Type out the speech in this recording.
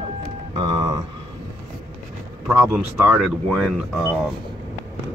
Problem started when